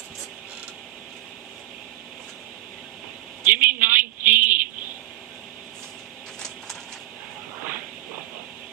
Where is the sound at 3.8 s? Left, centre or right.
Right.